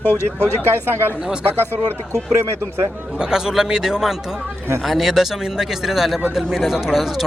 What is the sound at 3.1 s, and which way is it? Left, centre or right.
Speech, centre.